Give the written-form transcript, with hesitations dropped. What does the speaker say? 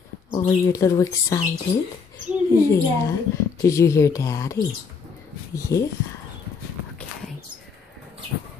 Oh, you're a little excited? Yeah. Did you hear Daddy? Yeah. Okay.